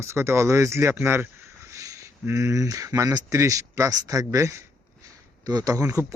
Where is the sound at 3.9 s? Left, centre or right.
Right.